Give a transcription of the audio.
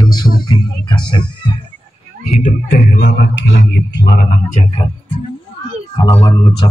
Sumping kasep hidup teh lalaki langit laranang jagat kalawan ngucap.